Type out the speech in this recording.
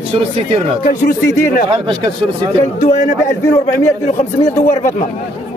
كتشرو السيتيرنات؟ كنشرو السيتيرنات. شحال باش كتشرو السيتيرنات؟ كندوها أنا ب 2400 2500 دوار بطمة.